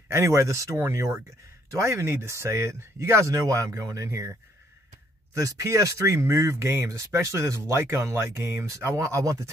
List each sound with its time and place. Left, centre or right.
0.1 s speech: right
5.6 s speech: right